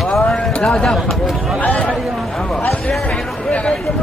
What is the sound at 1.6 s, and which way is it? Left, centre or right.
Speech, left.